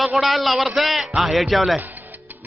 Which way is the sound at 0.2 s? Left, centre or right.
Centre.